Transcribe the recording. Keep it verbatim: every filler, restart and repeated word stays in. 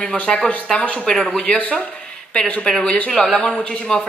Mismo saco, estamos súper orgullosos, pero súper orgullosos y lo hablamos muchísimo.